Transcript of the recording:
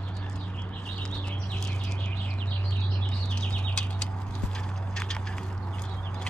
(no speech)